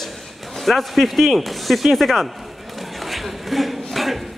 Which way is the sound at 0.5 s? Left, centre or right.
Centre.